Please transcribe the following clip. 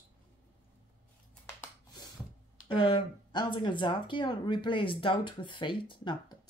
Erzengel Zadkiel, replace doubt with faith. Nou, dat